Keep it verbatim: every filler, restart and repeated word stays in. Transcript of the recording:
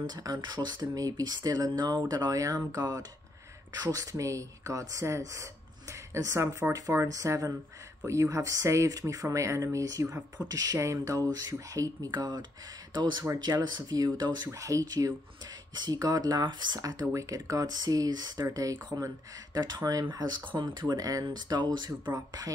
And trust in me. Be still and know that I am God. Trust me, God says. In Psalm forty-four and seven, but you have saved me from my enemies. You have put to shame those who hate me, God. Those who are jealous of you, those who hate you. You see, God laughs at the wicked. God sees their day coming. Their time has come to an end. Those who've brought pain.